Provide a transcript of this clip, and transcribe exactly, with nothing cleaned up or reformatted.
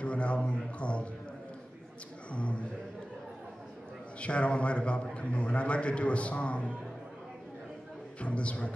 Do an album called um, Shadow and Light of Albert Camus, and I'd like to do a song from this record.